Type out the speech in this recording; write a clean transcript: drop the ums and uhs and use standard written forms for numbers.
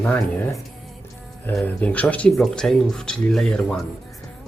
Większości blockchainów, czyli Layer 1.